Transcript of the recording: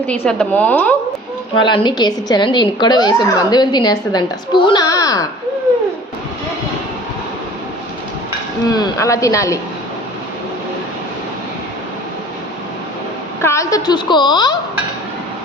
తీసేద్దాము. వాళ్ళు అన్నీ కేసి ఇచ్చానని దీనికి కూడా వేసి మంది వెళ్ళి తినేస్తుందంట. స్పూనా? అలా తినాలి. కాలుతో చూసుకో.